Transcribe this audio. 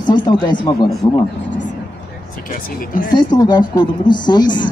Sexto ao décimo agora, vamos lá. Você quer assim? Em sexto lugar ficou o número 6.